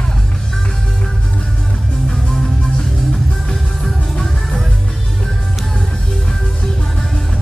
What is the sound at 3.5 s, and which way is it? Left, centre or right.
Music, centre.